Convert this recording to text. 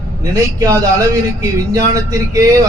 நினைக்காத அளவிற்கு விஞ்ஞானத்திற்கே.